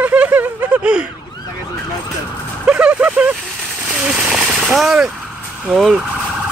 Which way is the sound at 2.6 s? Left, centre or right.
Centre.